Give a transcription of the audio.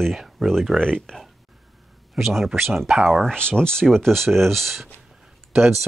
Really great. There's 100% power. So let's see what this is. Dead.